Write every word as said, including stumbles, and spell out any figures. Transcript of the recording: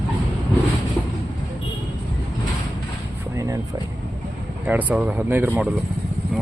Five nine five ಎರಡು ಸಾವಿರದ ಹದಿನೈದರ ಮಾಡಲು.